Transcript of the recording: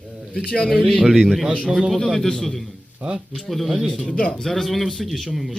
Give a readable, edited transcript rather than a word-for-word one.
Тетяни Олійник. Олійник. Ви подали до суду на них? А? Ви ж подали до суду. Да. Зараз воно в суді, що ми можемо?